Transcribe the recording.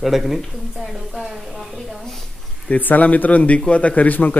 कडक नाही. तुमचा डोका वापरी जाऊ. ते चला मित्रांनो, दिकू आता करिश्मा.